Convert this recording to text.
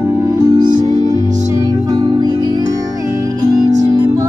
是谁风里雨里一直。